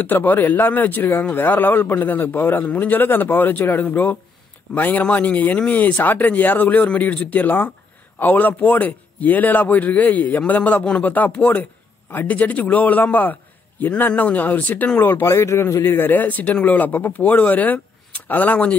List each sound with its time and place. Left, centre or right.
0.0 s a man's voice: left
10.8 s speech: centre
11.1 s a man's voice: left
15.2 s a man's voice: left